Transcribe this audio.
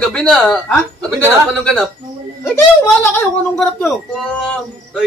Gabi na. Ha? Anong ganap? Anong ganap? Eh kayo, wala kayo kung anong ganap nyo. Oh,